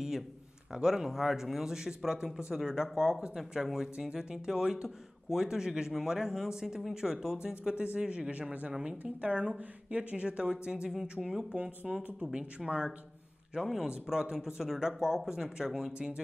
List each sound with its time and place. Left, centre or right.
0.7 s speech: centre
10.9 s speech: centre
12.3 s speech: centre
13.6 s speech: centre